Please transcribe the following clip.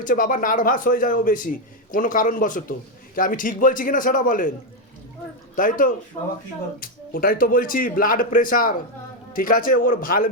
বাবা নার্ভাস হয়ে যায় ও বেশি কোনো কারণবশত। কি আমি ঠিক বলছি কিনা সেটা বলেন। তাই তো, ওটাই তো বলছি, ব্লাড প্রেশার, ঠিক আছে, ওর ভাল।